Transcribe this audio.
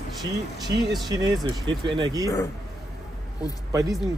Qi ist chinesisch, steht für Energie. Und bei diesen